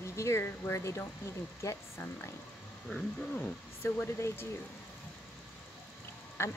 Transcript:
Year where they don't even get sunlight. There you go. So what do they do? I'm